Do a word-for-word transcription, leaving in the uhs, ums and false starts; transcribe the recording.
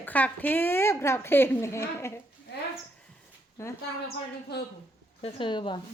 คักเทพคักเทพนี่ เอ๊ะ ตั้งไว้ค่อยเธอผม คือคือบ่